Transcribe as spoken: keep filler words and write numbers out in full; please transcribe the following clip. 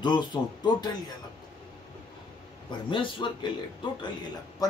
दोस्तों, टोटली अलग, परमेश्वर के लिए टोटली अलग।